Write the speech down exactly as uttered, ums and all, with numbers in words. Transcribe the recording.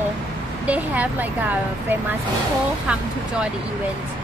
They have like a famous people come to join the event.